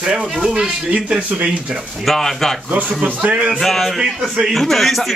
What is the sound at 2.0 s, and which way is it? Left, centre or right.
Speech, centre.